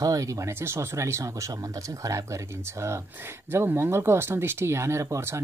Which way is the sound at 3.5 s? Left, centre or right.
Right.